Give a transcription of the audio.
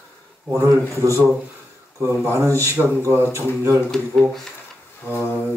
오늘 비로소 그 많은 시간과 정열 그리고